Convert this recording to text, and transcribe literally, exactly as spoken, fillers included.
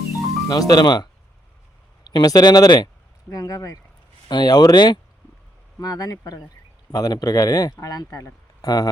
ನಮಸ್ತೆ ರಮ್ಮ, ನಿಮ್ಮ ಹೆಸರು ಏನದ ರೀ? ಗಂಗಾಬಾಯಿ ರೀ. ಹಾಂ, ಯಾವ್ರಿ? ಮಾದಾನಿ ಪರ್ಗ. ಮಾದನಿಪುರಗ ರೀ. ಆಳಂದ ತಾಲೂಕು. ಹಾಂ.